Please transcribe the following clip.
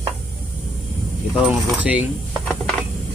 Ito mga bossing.